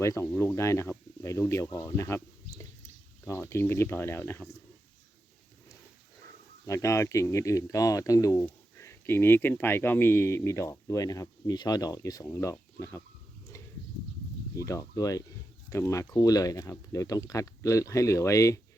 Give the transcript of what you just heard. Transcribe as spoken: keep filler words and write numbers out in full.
ไว้สองลูกได้นะครับ ไว้ลูกเดียวพอนะครับ ก็ทิ้งไปเรียบร้อยแล้วนะครับ แล้วก็กิ่งอื่นๆก็ต้องดู กิ่งนี้ขึ้นไปก็มีมีดอกด้วยนะครับ มีช่อดอกอยู่สองดอกนะครับ มีดอกด้วยก็มาคู่เลยนะครับ เดี๋ยวต้องคัดให้เหลือไว้